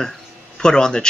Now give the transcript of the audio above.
Put on the